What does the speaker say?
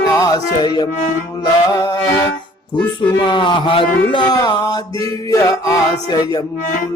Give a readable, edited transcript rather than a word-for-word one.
ఆశయముల, కుసుమాహరుల దివ్య ఆశయముల.